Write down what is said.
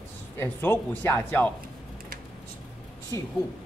锁骨下叫气户。